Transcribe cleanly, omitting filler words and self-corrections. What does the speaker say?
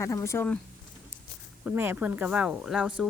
ท่านผู้ชม คุณแม่เพิ่นก็เว้าเล่าสู่